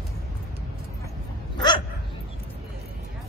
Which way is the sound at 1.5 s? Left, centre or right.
Centre.